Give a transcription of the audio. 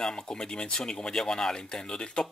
come dimensioni, come diagonale intendo, del top.